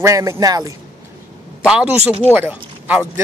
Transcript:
Rand McNally. Bottles of water.